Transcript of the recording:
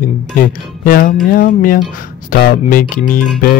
Meow, meow, meow. Stop making me beg.